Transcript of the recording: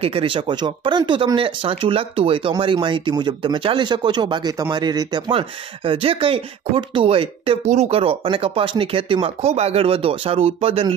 કરી શકો છો. પરંતુ તમને સાચું લાગતું હોય તો અમારી માહિતી મુજબ તમે ચાલી શકો છો. બાકી તમારી રીતે પણ જે કંઈ ખૂટતું હોય તે પૂરું કરો અને કપાસની ખેતીમાં ખૂબ આગળ વધો, સારું ઉત્પાદન.